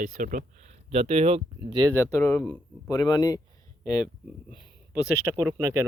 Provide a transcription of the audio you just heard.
ছোট। যতই হোক, যে যত পরিমাণই প্রচেষ্টা করুক না কেন।